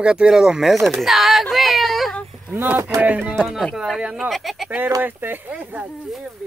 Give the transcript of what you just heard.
Que tuviera 2 meses, sí. No, güey. No, pues no, todavía no. Pero este.